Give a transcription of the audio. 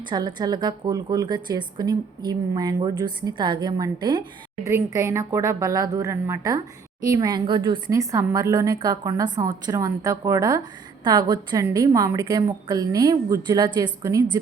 చల్ల చల్లగా కూల్ కూల్గా చేసుకుని ఈ మ్యాంగో జ్యూస్ని తాగామంటే డ్రింక్ అయినా కూడా బలాదూర్ అనమాట. ఈ మ్యాంగో జ్యూస్ని సమ్మర్లోనే కాకుండా సంవత్సరం అంతా కూడా తాగొచ్చండి. మామిడికాయ ముక్కల్ని గుజ్జులా చేసుకుని.